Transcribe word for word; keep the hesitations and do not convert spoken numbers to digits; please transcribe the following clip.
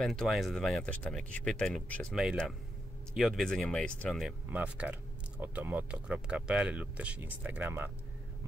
Ewentualnie zadawania też tam jakichś pytań lub przez maila i odwiedzenie mojej strony mavcar otomoto kropka p l lub też Instagrama.